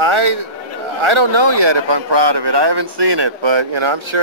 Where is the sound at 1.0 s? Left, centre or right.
Right.